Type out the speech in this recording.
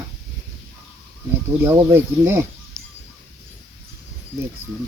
ในตัวเดียวก็ไม่ได้กินเด้ เลขศูนย์